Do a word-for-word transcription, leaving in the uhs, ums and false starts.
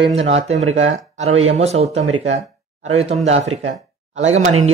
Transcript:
ఎనిమిది north America, అరవై ఏమో సౌత్ అమెరికా, అరవై తొమ్మిది ఆఫ్రికా. అలాగే మన ఇండియా.